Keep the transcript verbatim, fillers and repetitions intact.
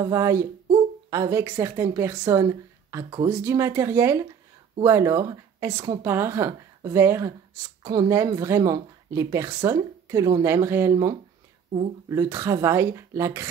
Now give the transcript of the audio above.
Travail ou avec certaines personnes à cause du matériel, ou alors est-ce qu'on part vers ce qu'on aime vraiment, les personnes que l'on aime réellement, ou le travail, la